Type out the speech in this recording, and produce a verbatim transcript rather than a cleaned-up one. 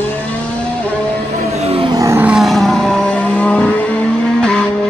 (no speech)